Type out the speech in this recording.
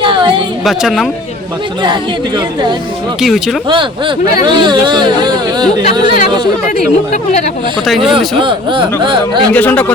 বাচ্চার নাম? বাচ্চার নাম কৃত্তিকা। কি হয়েছিল? কোথায় ইঞ্জেকশন দিয়েছিল? ইঞ্জেকশনটা?